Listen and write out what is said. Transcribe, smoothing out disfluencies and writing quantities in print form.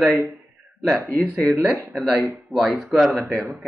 അല്ലെ? ഈ സൈഡിൽ എന്തായി? വൈ സ്ക്വയർ എന്ന ടേം.